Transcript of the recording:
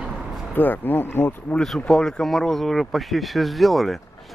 Так, ну вот улицу Павлика Морозова уже почти все сделали.